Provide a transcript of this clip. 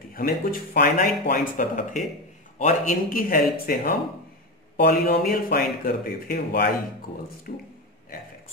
हमें कुछ finite points पता थे और इनकी हेल्प से हम पॉलिनोमियल फाइंड करते थे y equals to fx।